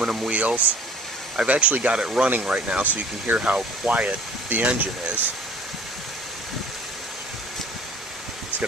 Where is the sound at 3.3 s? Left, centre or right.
Right.